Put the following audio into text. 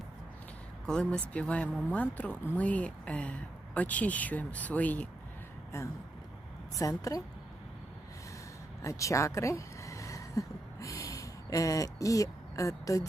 Коли ми співаємо мантру, ми очищуємо свої центри, чакри, і тоді.